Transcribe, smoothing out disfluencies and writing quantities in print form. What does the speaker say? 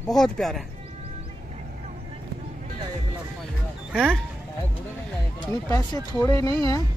बहुत प्यारा है। हैं? नहीं, पैसे थोड़े नहीं हैं।